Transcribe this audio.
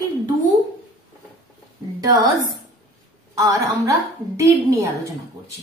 Do, does আর আমরা did নিয়ে আলোচনা করছি।